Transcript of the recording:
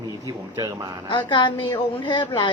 มีที่ผมเจอมานะ อาการมีองค์เทพหลาย